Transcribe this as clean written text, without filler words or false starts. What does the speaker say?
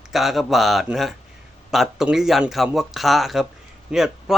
กากบาทนะฮะ ตัดตรงนี้ยันคำว่าคะครับเนี่ย